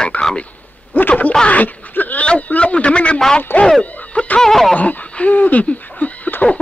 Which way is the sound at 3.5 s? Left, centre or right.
Left.